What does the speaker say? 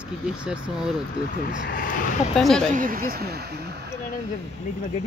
की सरसों और होती है थोड़ी सी। पता नहीं भाई। सरसों की भी किस्में होती है।